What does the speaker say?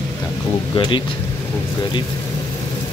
Так, лук горит, лук горит.